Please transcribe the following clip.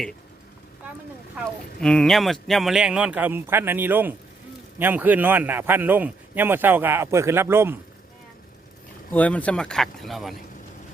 ปลามันหนึ่งเขา ย่ำมาแรงนอนกับพันอันนี้ลง ย่ำขึ้นนอนน่ะพันลงย่ำมาเศร้าก็เอาเปิดขึ้นรับลม โอ้ยมันสมัครคักเนาะวันนี้